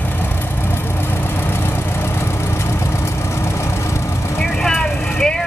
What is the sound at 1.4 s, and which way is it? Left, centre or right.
Vehicle, left.